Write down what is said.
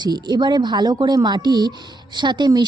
এবারে ভালো করে মাটির সাথে।